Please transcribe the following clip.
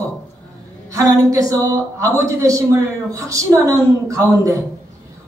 하나님께서 아버지 되심을 확신하는 가운데.